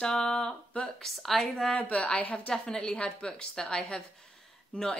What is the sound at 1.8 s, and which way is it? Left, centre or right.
Speech, left.